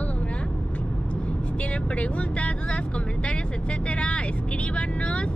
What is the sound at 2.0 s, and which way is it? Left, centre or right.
Speech, left.